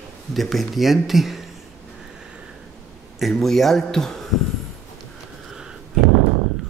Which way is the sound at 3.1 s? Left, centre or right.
Centre.